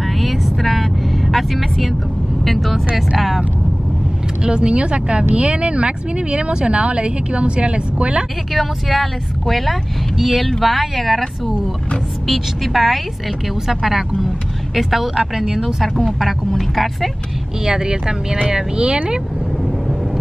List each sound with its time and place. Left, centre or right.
0.0 s vehicle: centre
2.4 s a woman's voice: centre
4.4 s speech: right
8.8 s a woman's voice: centre
17.6 s speech: right